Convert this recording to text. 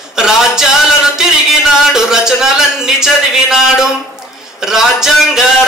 రాజ్యాలను తిరిగినాడు, రచనలన్నీ చదివినాడు, రాజ్యాంగ.